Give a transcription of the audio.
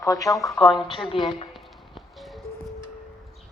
Pociąg kończy bieg.